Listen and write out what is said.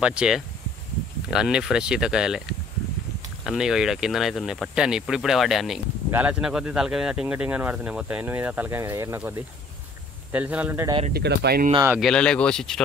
పచ్చే అన్నీ ఫ్రెష్ ఈతకాయలే అన్నీ. ఇక్కడ కిందనైతే ఉన్నాయి పట్టే అన్ని, ఇప్పుడిప్పుడే పడ్డాయి అన్ని. గాలి వచ్చిన కొద్దీ తలకాయ మీద టింగ టింగ అని పడుతున్నాయి మొత్తం. ఎన్ని మీద తలకాయ మీద ఏరిన కొద్దీ. తెలిసిన వాళ్ళు ఉంటే డైరెక్ట్ ఇక్కడ పైన గెలలే కోసి.